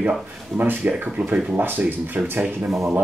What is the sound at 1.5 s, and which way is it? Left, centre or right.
Speech, right.